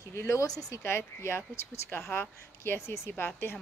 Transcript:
के लिए लोगों से शिकायत किया, कुछ कुछ कहा कि ऐसी ऐसी बातें।